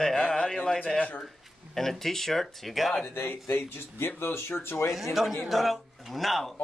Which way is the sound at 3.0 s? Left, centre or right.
Left.